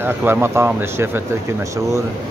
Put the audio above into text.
أكبر مطعم للشيف التركي المشهور.